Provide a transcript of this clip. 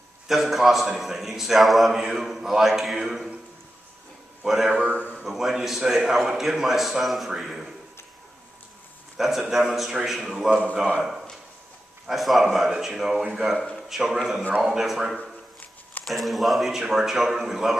It doesn't cost anything. You can say, I love you, I like you, whatever. But when you say, I would give my son for you, that's a demonstration of the love of God. I thought about it, you know, we've got children and they're all different. And we love each of our children. We love